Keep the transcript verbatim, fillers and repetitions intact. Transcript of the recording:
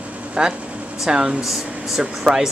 That sounds surprising.